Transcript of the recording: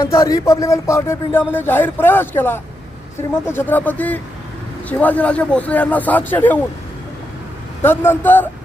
त्यांचा Republican party of इंडियामध्ये जाहीर प्रवेश केला, श्रीमंत छत्रपती शिवाजीराजे भोसले यांना साक्ष ठेवून. तदनंतर.